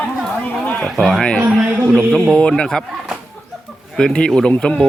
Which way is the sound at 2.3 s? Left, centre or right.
Centre.